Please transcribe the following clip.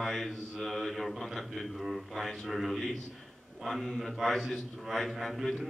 Your contact with your clients or your leads. One advice is to write handwritten.